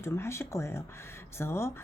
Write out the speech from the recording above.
좀 하실 거예요. 그래서.